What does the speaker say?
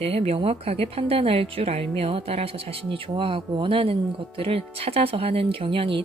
대해 명확하게 판단할 줄 알며 따라서 자신이 좋아하고 원하는 것들을 찾아서 하는 경향이.